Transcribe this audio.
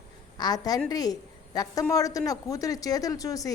ఆ తండ్రి రక్తమోడుతున్న కూతురి చేతులు చూసి.